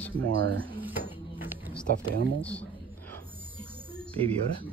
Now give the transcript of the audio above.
Some more stuffed animals. Baby Yoda.